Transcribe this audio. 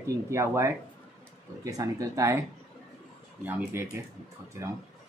Packing किया हुआ है तो कैसा निकलता है, यहाँ भी पैक है, सोच रहा हूँ।